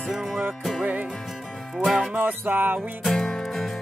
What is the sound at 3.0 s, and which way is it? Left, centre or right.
Music, centre.